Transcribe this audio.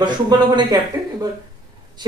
শুভমান ওখানে ক্যাপ্টেন, এবার।